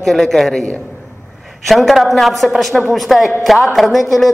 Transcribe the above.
के लिए कह रही है। शंकर अपने आप से प्रश्न पूछता है, क्या करने के लिए?